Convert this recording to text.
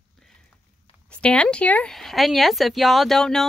Stand here. And yes, if y'all don't know